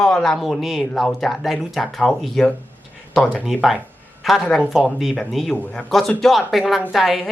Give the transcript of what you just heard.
ลามูลนี่เราจะได้รู้จักเขาอีกเยอะ ต่อจากนี้ไป ถ้าทางฟอร์มดีแบบนี้อยู่นะครับ ก็สุดยอดเป็นกำลังใจให้